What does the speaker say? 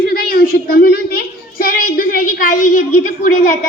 सुद्धा येऊ शकतं, म्हणून ते सर्व एक दुसऱ्याची काळजी घेत घेत पुढे जातात.